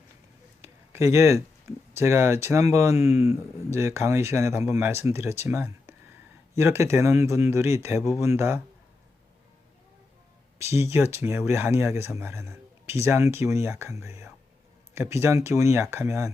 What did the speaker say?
이게 제가 지난번 이제 강의 시간에도 한번 말씀드렸지만 이렇게 되는 분들이 대부분 다 비기허증이에요. 우리 한의학에서 말하는 비장 기운이 약한 거예요. 그러니까 비장 기운이 약하면